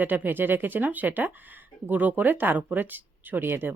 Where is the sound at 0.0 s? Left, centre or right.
Right.